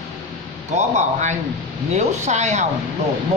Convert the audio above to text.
Có bảo hành, nếu sai hỏng đổi một.